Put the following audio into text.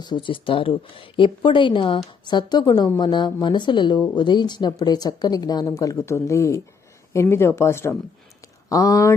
సూచిస్తారు. ఎప్పుడైనా సత్వగుణం మన మనసులలో ఉదయించినప్పుడే చక్కని జ్ఞానం కలుగుతుంది. 8వ పాసురం.